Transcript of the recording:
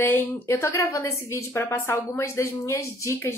Bem, eu tô gravando esse vídeo para passar algumas das minhas dicas.